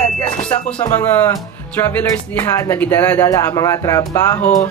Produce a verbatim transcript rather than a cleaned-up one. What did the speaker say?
Yes, usa ko sa mga travelers diha na gidala-dala ang mga trabaho.